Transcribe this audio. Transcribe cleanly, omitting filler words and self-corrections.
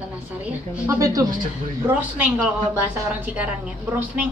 Nasar ya. Apa itu? Brosneng kalau bahasa orang Cikarang ya. Brosneng.